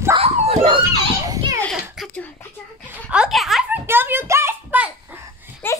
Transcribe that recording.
跟住就 cut 咗佢，cut 咗佢，cut 咗佢。 Okay, I forgive you guys, but 你。